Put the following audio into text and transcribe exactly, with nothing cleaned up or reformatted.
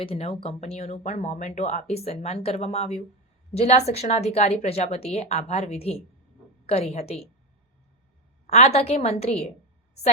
નવ કંપનીઓનું પણ મોમેન્ટો આપી સન્માન કરવામાં આવ્યું. જિલ્લા શિક્ષણાધિકારી પ્રજાપતિએ આભાર વિધિ કરી હતી. આ તકે મંત્રીએ.